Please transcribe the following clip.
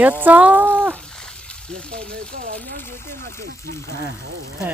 Yuav txog.